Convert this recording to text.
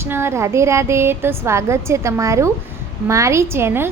રાધે રાધે. તો સ્વાગત છે તમારું મારી ચેનલ.